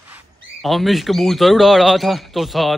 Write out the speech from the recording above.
आमिश कबूतर उड़ा रहा था तो साथ।